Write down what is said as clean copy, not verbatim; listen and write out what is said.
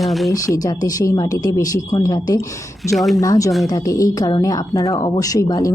হবে যাতে সেই মাটিতে বেশিক্ষণ যাতে জল না জমে থাকে। এই কারণে আপনারা অবশ্যই বালি।